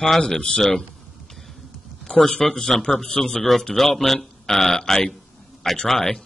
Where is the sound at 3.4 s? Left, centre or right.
Centre.